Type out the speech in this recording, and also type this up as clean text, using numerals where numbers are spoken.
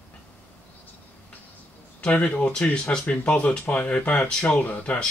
David Ortiz has been bothered by a bad shoulder —